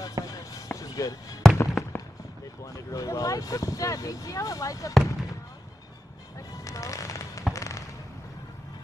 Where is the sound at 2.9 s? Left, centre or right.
Left.